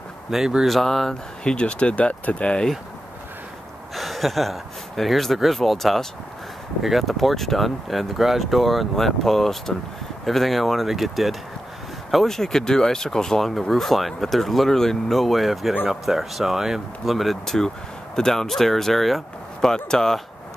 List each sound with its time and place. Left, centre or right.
0.3 s speech: centre
1.4 s speech: centre
3.9 s speech: centre